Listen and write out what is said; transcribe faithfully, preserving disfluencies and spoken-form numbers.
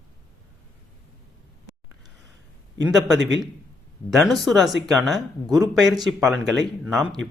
இந்த பதிவில் தனுசு ராசிக்கான குரு பெயர்ச்சி பலன்களை நாம்.